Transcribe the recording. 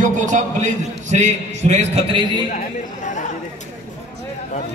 Coach साहब please Shri Suresh Khatri जी।